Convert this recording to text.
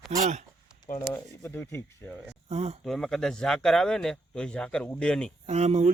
પણ એ બધું ઠીક છે હવે. તો એમાં કદાચ ઝાકર આવે ને તો એ ઝાકર ઉડે નહીં. આમાં.